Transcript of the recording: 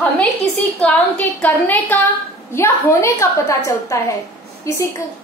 हमें किसी काम के करने का या होने का पता चलता है। किसी।